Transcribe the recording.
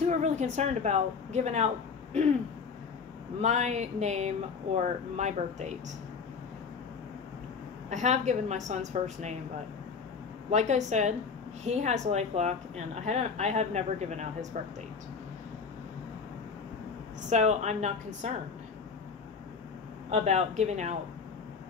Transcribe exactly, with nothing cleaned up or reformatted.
Too overly concerned about giving out my name or my birth date. I have given my son's first name, but like I said, he has LifeLock, and I had I have never given out his birth date. So I'm not concerned about giving out.